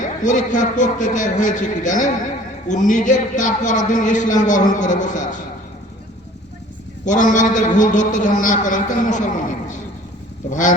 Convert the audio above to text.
পরীক্ষা করতে চাই, হয়েছে কি জানেন? ও নিজে তারপর দিন ইসলাম গ্রহণ করে বসে আছে। কোরআন মাজিদের ভুল ধরতে যখন না করেন তখন মুসলমান হয়ে গেছে। তো ভাই।